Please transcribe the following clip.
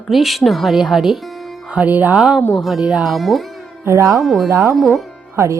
Krishna Hare Hare, Hare Ram Hare Ram, Ram Ram Hare.